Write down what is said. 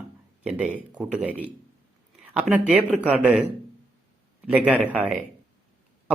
എന്റെ കൂട്ടുകാരി. അപ്ന tape record Laga രഹാ high.